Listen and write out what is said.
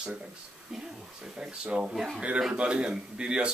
Say thanks. Yeah. Say thanks. So, hey to everybody, and BDS.